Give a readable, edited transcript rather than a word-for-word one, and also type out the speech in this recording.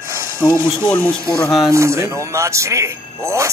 Naubos ko almost 400.